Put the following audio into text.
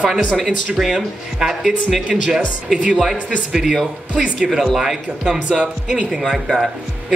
Find us on Instagram @itsnickandjess. If you liked this video, please give it a like, a thumbs up, anything like that.